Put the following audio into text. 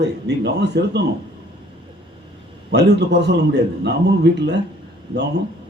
நீங்கள் கவனம் செலுத்தணும். பள்ளிக்கூடத்தில் குறை சொல்ல முடியாது, நாமளும் வீட்டில் கவனம்.